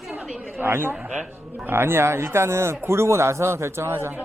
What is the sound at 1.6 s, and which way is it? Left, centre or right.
Speech, right.